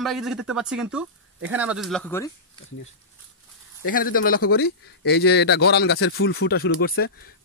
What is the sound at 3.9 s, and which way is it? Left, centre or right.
A man's voice, left.